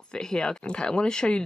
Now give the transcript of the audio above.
Fit here. Okay, I'm going to show you.